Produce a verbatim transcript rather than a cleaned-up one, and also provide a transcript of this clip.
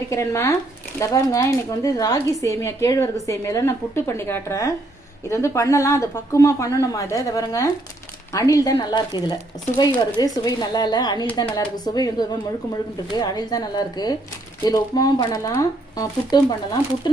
வைக்கிறேன்மா. இந்த பாருங்க, இன்னைக்கு வந்து ராகி சேமியா, கேழ்வரகு சேமியால நான் புட்டு பண்ணி காட்டுறேன். இது வந்து பண்ணலாம், அது பக்குவமாக பண்ணணுமா அதை. இதை பாருங்க, அணில் தான் நல்லா இருக்கு. இதில் சுவை வருது, சுவை நல்லா இல்லை. அணில் தான் நல்லா இருக்கு. சுவை வந்து ஒரு மாதிரி முழுக்கு முழுக்குன்னு இருக்கு. அணில் தான் நல்லா இருக்கு. இதில் உப்புமாவும் பண்ணலாம், புட்டும் பண்ணலாம். புட்டு.